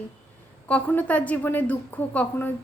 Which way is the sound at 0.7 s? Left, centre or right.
Left.